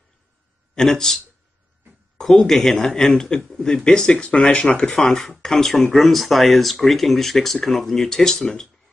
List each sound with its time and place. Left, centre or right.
0.7 s speech: centre